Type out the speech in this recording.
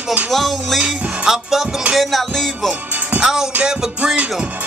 Them lonely. I fuck them, then I leave them. I don't never greet them.